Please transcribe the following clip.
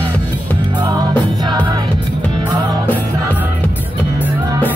All the time, all the time.